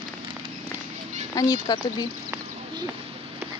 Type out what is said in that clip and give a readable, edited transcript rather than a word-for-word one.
Анітка, тобі.